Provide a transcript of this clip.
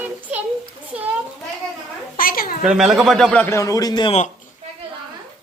ఇక్కడ మెలకబడ్డప్పుడు అక్కడ ఏమైనా ఊడిందేమో.